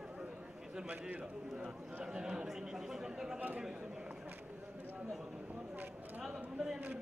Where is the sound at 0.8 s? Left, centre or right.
Right.